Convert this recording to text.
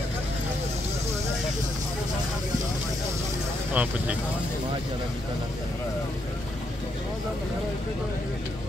ہاں، پجی۔